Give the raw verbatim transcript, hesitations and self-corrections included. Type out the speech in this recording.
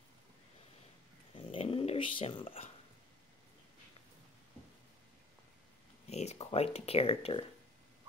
And then there's Simba. He's quite the character.